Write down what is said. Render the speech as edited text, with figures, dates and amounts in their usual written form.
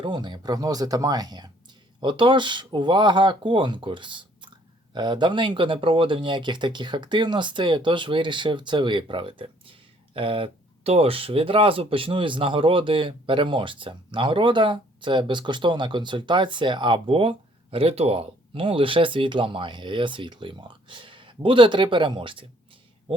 Руни, прогнози та магія. Отож, увага, конкурс. Давненько не проводив ніяких таких активностей, тож вирішив це виправити. Тож, відразу почну із нагороди переможця. Нагорода — це безкоштовна консультація або ритуал. Ну, лише світла магія, я світлий маг. Буде три переможці.